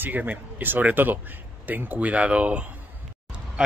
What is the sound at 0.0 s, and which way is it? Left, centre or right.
Speech, right.